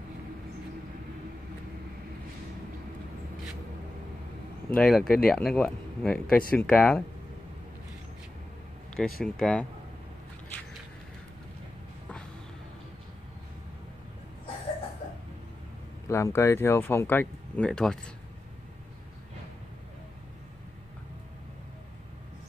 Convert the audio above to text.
Đây là cây đẹn đấy các bạn, cây xương cá đấy. Cây xương cá. Làm cây theo phong cách nghệ thuật.